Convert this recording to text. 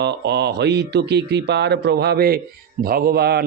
অহৈতুকী কৃপার প্রভাবে ভগবান।